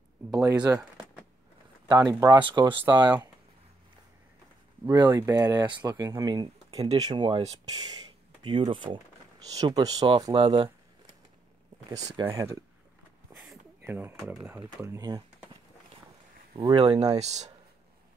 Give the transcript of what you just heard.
Blazer. Donnie Brasco style. Really badass looking. I mean, condition wise, beautiful. Super soft leather. I guess the guy had it, you know, whatever the hell he put in here. Really nice.